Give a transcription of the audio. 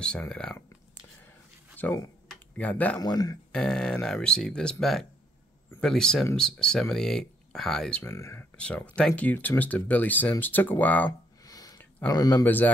Send it out. So, got that one, and I received this back. Billy Sims, 78 Heisman. So, thank you to Mr. Billy Sims. Took a while. I don't remember exactly.